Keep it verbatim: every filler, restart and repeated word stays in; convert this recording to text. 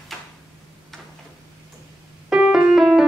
(no speech)